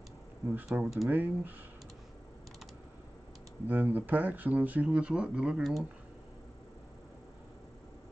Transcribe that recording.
I'm going to start with the names, then the packs, and then see who gets what. Good luck, everyone.